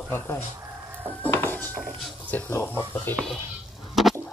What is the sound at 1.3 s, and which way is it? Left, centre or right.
Mechanisms, left.